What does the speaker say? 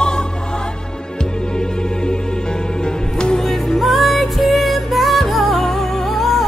Who is mighty in battle.